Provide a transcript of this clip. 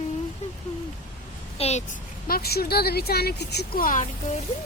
Evet. Bak şurada da bir tane küçük var. Gördün mü?